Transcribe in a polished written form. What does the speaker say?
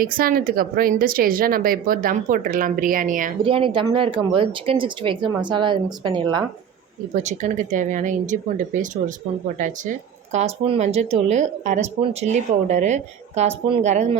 Mix ஆனதுக்கப்புறம் இந்த ஸ்டேஜில் நம்ம இப்போ தம் போட்டுடலாம் பிரியாணியை. பிரியாணி தம்மில் இருக்கும்போது சிக்கன் 65க்கு மசாலா மிக்ஸ் பண்ணிடலாம். இப்போ சிக்கனுக்கு தேவையான இஞ்சி பூண்டு பேஸ்ட் ஒரு ஸ்பூன் போட்டாச்சு. 1/4 ஸ்பூன் மஞ்சத்தூள், அரை spoon chilli powder, 1/4 spoon கரம்.